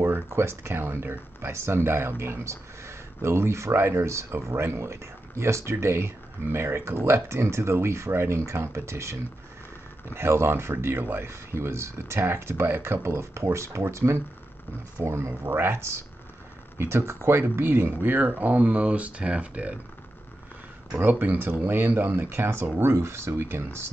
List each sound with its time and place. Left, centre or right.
0.3 s speech: right
4.3 s speech: right
10.1 s speech: right
15.5 s speech: right
16.7 s speech: right
18.1 s speech: right
21.0 s speech: right